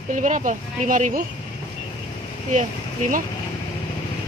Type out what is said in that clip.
Beli berapa? 5.000? Iya, 5.